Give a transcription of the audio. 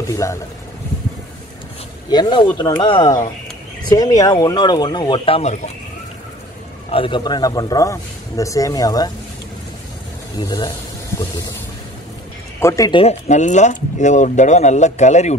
ஊற்றிக்கலாம். அதில் எண்ணெய் ஊற்றினோன்னா சேமியா ஒன்றோட ஒன்று ஒட்டாமல் இருக்கும். அதுக்கப்புறம் என்ன பண்ணுறோம், இந்த சேமியாவை இதில் கொட்டிட்டோம். கொட்டிட்டு நல்லா இதை ஒரு தடவை நல்லா கலரி.